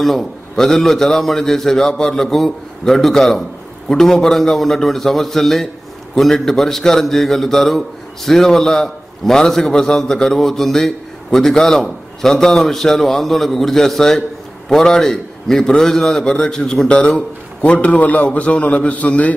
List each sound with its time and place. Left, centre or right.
0.0 s a man's voice: centre; by 19.3 s left